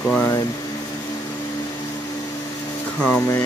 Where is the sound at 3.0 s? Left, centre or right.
Centre.